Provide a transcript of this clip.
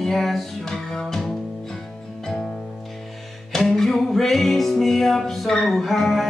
As your own. And you raise me up so high.